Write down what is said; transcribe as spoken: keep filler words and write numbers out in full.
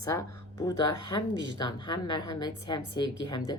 Burada hem vicdan, hem merhamet, hem sevgi, hem de